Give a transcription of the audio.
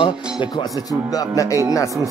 The cross the true love, na ain't not some.